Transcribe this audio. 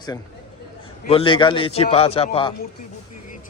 গল্লি গালি চিপা চাপা। মূর্তি।